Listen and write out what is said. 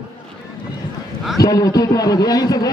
चलिए ठीक है, यहीं से।